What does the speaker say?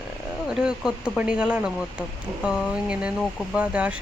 ഒരു കൊത്തുപണികളാണ് മൊത്തം. ഇപ്പോൾ ഇങ്ങനെ നോക്കുമ്പോൾ അത് ആ.